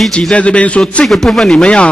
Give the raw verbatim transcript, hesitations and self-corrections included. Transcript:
积极在这边说这个部分你们要。